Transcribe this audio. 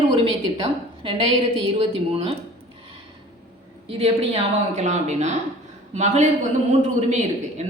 உரிமை திட்டம் 2023. இது எப்படி ஞாபகம் வைக்கலாம் அப்படின்னா, மகளிருக்கு வந்து 3 உரிமை இருக்குது.